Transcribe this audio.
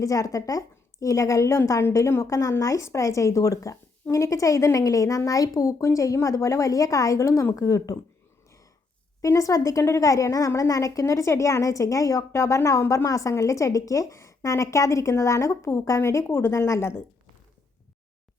ചേർത്തിട്ട് ഇലകളിലും തണ്ടിലും ഒക്കെ നന്നായി സ്പ്രേ ചെയ്ത് കൊടുക്കുക. ഇങ്ങനെയൊക്കെ ചെയ്തിട്ടുണ്ടെങ്കിലേ നന്നായി പൂക്കും ചെയ്യും, അതുപോലെ വലിയ കായ്കളും നമുക്ക് കിട്ടും. പിന്നെ ശ്രദ്ധിക്കേണ്ട ഒരു കാര്യമാണ്, നമ്മൾ നനയ്ക്കുന്നൊരു ചെടിയാണ് വെച്ച് കഴിഞ്ഞാൽ ഈ ഒക്ടോബർ നവംബർ മാസങ്ങളിൽ ചെടിക്ക് നനയ്ക്കാതിരിക്കുന്നതാണ് പൂക്കാൻ വേണ്ടി കൂടുതൽ നല്ലത്.